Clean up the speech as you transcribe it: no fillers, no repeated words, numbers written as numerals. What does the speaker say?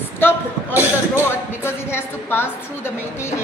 Stop on the road because it has to pass through the Meitei.